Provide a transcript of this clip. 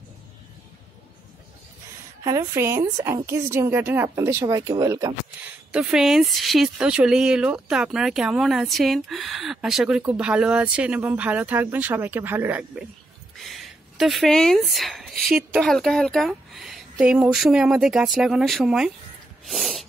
Hello friends, Anki's dream garden আপনাদের সবাইকে welcome. তো ফ্রেন্ডস, শীত তো চলেই এলো, তো আপনারা কেমন আছেন? আশা করি খুব ভালো আছেন এবং ভালো থাকবেন, সবাইকে ভালো রাখবেন। তো ফ্রেন্ডস, শীত তো হালকা হালকা, তো এই মরশুমে আমাদের গাছ লাগানোর সময়।